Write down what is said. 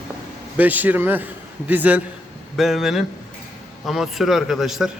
520 dizel BMW'nin amortisörü arkadaşlar.